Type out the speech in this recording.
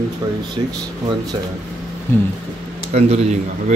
5617. Tandoori झिंगा.